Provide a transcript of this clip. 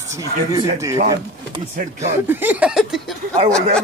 to you, He said dude. Cunt. He said cunt. Yeah, dude. I will never.